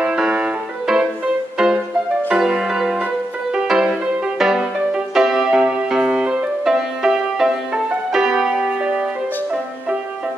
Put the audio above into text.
(no speech)